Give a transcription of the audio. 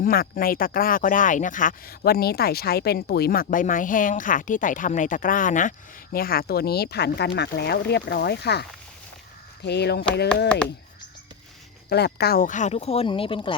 หมักในตะกร้าก็ได้นะคะ วันนี้ต่ายใช้เป็นปุ๋ยหมักใบไม้แห้งค่ะ ที่ต่ายทำในตะกร้านะเนี่ยค่ะ ตัวนี้ผ่านการหมักแล้วเรียบร้อยค่ะ เทลงไปเลย แกลบเก่าค่ะทุกคนนี่เป็นแกลบ